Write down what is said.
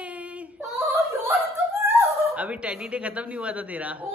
अभी teddy day खत्म नहीं हुआ था तेरा।